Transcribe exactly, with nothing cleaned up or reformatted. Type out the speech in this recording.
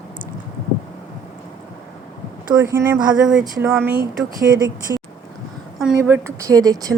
তো এখানে ভাজা হয়েছিল, আমি একটু খেয়ে দেখছি। আমি এবার একটু খেয়ে দেখছিলাম।